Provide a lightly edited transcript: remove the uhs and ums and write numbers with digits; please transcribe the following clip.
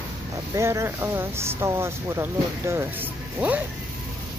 A better us starts with a little dust. What?